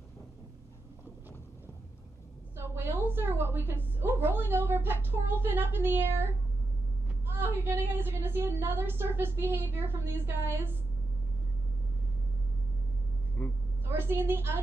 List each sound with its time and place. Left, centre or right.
2.5 s a sound: right
4.2 s a woman's voice: right
7.2 s a woman's voice: right
13.4 s vehicle: left
13.8 s a woman's voice: right